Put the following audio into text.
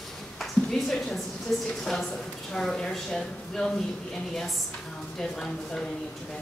Research and statistics tell us that the Potaro Airshed will meet the NES deadline without any intervention.